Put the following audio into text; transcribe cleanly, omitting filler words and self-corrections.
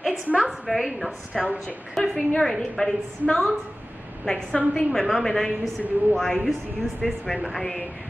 It smells very nostalgic. I put a finger in it, but it smelled like something my mom and I used to do. I used to use this when I